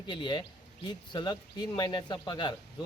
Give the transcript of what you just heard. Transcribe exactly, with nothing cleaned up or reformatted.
केली आहे की सलग तीन महिन्याचा पगार जो.